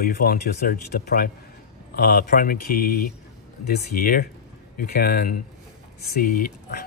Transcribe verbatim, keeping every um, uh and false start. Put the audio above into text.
If you want to search the prime, uh, primary key this year, you can see.